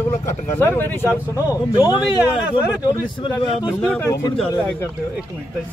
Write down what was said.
Cola घट्ट गल्ल। Sir, मेरी गल्ल सुनो, जो भी है ना सर, जो भी परमिसिबल जो है, मिलना, तुस क्यों टेंशन लै करदे हो? इक मिनट।